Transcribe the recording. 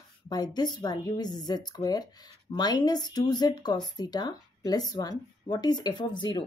By this value is z square minus 2z cos theta plus 1. What is f of 0?